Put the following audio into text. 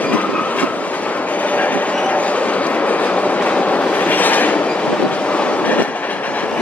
(no speech)